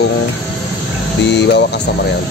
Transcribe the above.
dibawa customer ya.